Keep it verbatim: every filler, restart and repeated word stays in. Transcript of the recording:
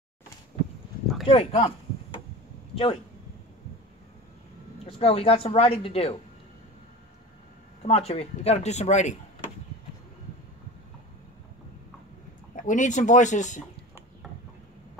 Okay. Chewie, come. Chewie. Let's go. We got some writing to do. Come on, Chewie. We got to do some writing. We need some voices.